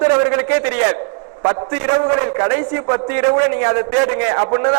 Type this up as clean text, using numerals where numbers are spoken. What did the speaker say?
அவர்களுக்கே தெரியாது. 10 இரவுகளில் கடைசி 10 இரவுல நீங்க அதை தேடுங்க அப்படின்னு.